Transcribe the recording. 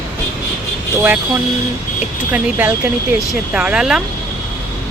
তো এখন একটুখানি ব্যালকনিতে এসে দাঁড়ালাম।